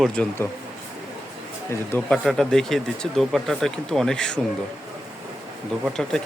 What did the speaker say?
পর্যন্ত। এই যে দোপাট্টাটা দেখিয়ে দিচ্ছি, দোপাট্টাটা কিন্তু অনেক সুন্দর, দোপাট্টাটা।